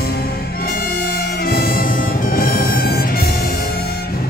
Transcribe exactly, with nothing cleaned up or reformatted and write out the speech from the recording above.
(no speech)